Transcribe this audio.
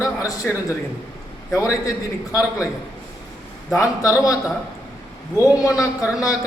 Arrest చేయడం జరిగింది, ఎవరైతే దీనికి కారకులయ్యారు. దాని తర్వాత భూమన కరుణాకర్.